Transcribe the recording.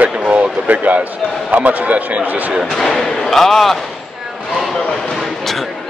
Pick and roll with the big guys. How much has that changed this year?